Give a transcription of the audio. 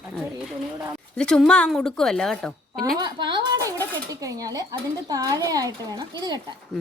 പക്ഷേ ഈ തുണിയുടെ ഇത് ചുമ്മാ അങ്ങ് ഉടുക്കുമല്ല കേട്ടോ. പിന്നെ പാവാട ഇവിടെ കെട്ടിക്കഴിഞ്ഞാൽ അതിന്റെ താഴെയായിട്ട് വേണം ഇത് കെട്ടാൻ.